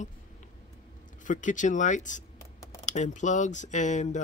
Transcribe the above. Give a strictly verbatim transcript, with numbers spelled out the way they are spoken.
For kitchen lights and plugs and uh,